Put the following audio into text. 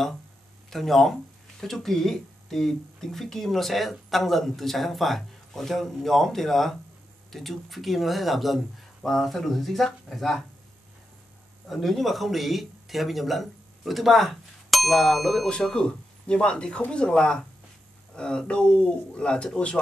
Theo nhóm. Theo chu kỳ thì tính phi kim nó sẽ tăng dần từ trái sang phải, còn theo nhóm thì là tính phi kim nó sẽ giảm dần và theo đường zigzag này ra. Nếu như mà không để ý thì hay bị nhầm lẫn. Lỗi thứ ba là lỗi về oxy hóa khử. Nhiều bạn thì không biết rằng là đâu là chất oxy hóa.